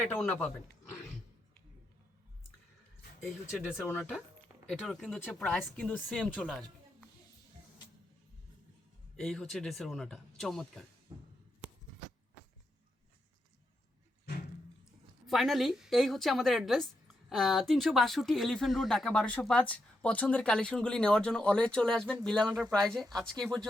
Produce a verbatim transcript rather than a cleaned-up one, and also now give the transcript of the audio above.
এটা ওড়না পাবেন। এই হচ্ছে ড্রেসের ওড়নাটা, এটারও কিন্তু হচ্ছে প্রাইস কিন্তু সেম চলে আসবে। এই হচ্ছে ড্রেসের ওড়নাটা, চমৎকার। ফাইনালি এই হচ্ছে আমাদের অ্যাড্রেস, তিনশো বাষট্টি এলিফেন্ট রোড, ঢাকা বারোশো পাঁচ। পছন্দের কালেকশনগুলি নেওয়ার জন্য অলওয়েজ চলে আসবেন বিলাল এন্টারপ্রাইজে। আজকে এই পর্যন্ত।